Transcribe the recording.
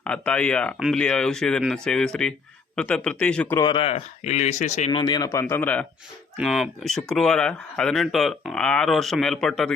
ಆ ತಾಯಿಯ ಅಂಬ್ಲಿಯ ಔಷಧಿಯನ್ನು ಸೇವಿಸ್ರಿ. ಮತ್ತು ಪ್ರತಿ ಶುಕ್ರವಾರ ಇಲ್ಲಿ ವಿಶೇಷ ಇನ್ನೊಂದು ಏನಪ್ಪ ಅಂತಂದ್ರೆ, ಶುಕ್ರವಾರ 18 6 ವರ್ಷ ಮೇಲ್ಪಟ್ಟವ್ರಿಗೆ.